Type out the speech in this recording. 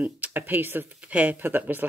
A piece of paper that was